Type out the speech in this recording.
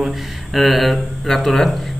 ৰাতৰাত।